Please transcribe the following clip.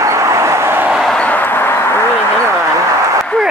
We're gonna hit on. We're